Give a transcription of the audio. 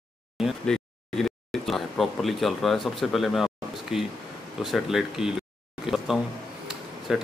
है, लेकिन प्रॉपरली चल रहा है। सबसे पहले मैं आपको इसकी जो सैटेलाइट की बताता हूँ।